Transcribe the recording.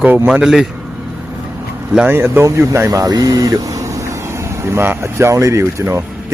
ကုန်မန္တလေးလိုင်းအသုံးပြုနိုင်ပါပြီလို့ဒီမှာအကြောင်းလေးတွေကိုကျွန်တော်။